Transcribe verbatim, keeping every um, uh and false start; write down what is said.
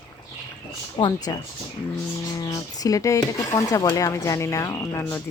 পঞ্চা। সিলেটে এটাকে পঞ্চা বলে, আমি জানি না অন্যান্য।